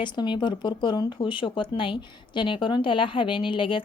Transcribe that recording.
तुम्ही भरपूर करून ठेवू शकत नाही, जेणेकरून त्याला हवेने लगेच.